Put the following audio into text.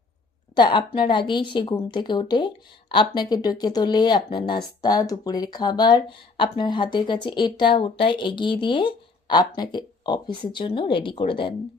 তা আপনার আগেই সে ঘুম থেকে ওঠে, আপনাকে ডেকে তোলে, আপনার নাস্তা, দুপুরের খাবার আপনার হাতের কাছে এটা ওটা এগিয়ে দিয়ে আপনাকে অফিসের জন্য রেডি করে দেন।